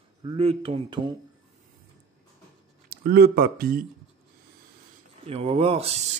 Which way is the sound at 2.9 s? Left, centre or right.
Right.